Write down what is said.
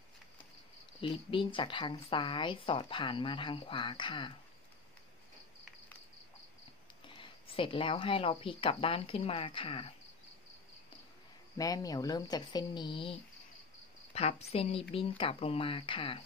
ริบบิ้นจากทางซ้ายสอดผ่านมาทางขวาค่ะ เสร็จแล้วให้เราพลิกกลับด้านขึ้นมาค่ะ แม่เหมียวเริ่มจากเส้นนี้ พับเส้นริบบิ้นกลับลงมาค่ะ